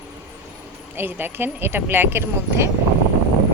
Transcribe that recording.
এই যে দেখেন, এটা ব্ল্যাকের মধ্যে।